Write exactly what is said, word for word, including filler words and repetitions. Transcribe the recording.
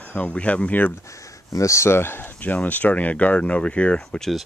Uh, we have them here, and this uh, gentleman is starting a garden over here, which is